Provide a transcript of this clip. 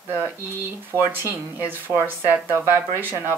The E14 is for set the vibration of